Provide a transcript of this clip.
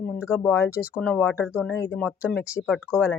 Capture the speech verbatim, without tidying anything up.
ముందుగా బాయిల్ చేసుకున్న వాటర్ తోనే ఇది మొత్తం మిక్సీ పట్టుకోవాలండి.